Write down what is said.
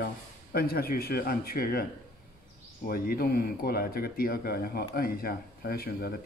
摁下去是按确认。我移动过来这个第二个，然后摁一下，它就选择了。